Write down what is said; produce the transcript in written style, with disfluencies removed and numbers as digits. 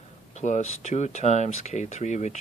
plus 2 times K3, which